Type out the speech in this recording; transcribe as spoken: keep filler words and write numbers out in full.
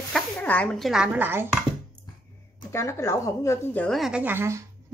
Cắt nó lại, mình sẽ làm nó lại cho nó cái lỗ hủng vô chính giữa nha cả nhà ha.